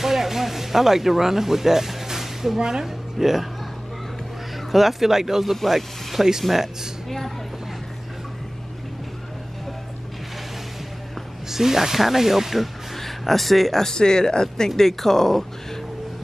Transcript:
Or that runner. I like the runner with that. The runner? Yeah. Because I feel like those look like placemats. They are placemats. See, I kind of helped her. I said, I think they call.